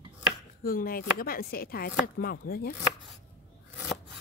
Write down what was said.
Gừng này thì các bạn sẽ thái thật mỏng ra nhé.